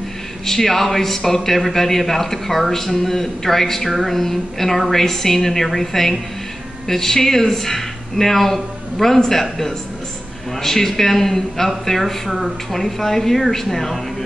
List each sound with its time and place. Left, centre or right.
0.5 s a man's voice: centre
12.3 s speech: centre
12.7 s a man's voice: centre